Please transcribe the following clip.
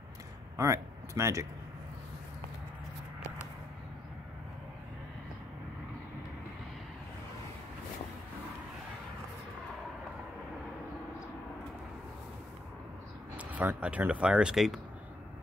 All right, it's magic. I turned a fire escape.